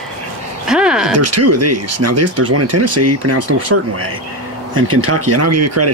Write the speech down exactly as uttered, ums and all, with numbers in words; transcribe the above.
Huh. There's two of these. Now, this, there's one in Tennessee pronounced a certain way, and Kentucky. And I'll give you credit.